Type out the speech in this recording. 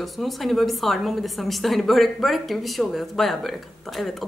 Hani böyle bir sarma mı desem işte hani börek gibi bir şey oluyor. Bayağı börek hatta. Evet.